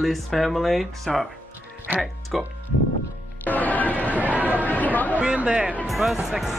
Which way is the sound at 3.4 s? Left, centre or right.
Left.